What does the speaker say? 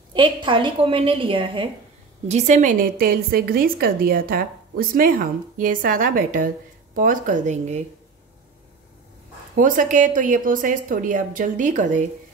एक थाली को मैंने लिया है जिसे मैंने तेल से ग्रीस कर दिया था, उसमें हम ये सारा बैटर पॉर कर देंगे। हो सके तो ये प्रोसेस थोड़ी आप जल्दी करें।